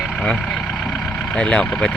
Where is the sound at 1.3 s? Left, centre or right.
Centre.